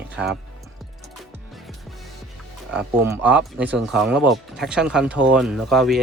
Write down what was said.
ครับ ปุ่ม off ในส่วนของระบบ traction control แล้วก็